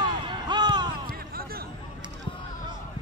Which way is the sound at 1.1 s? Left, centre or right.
Right.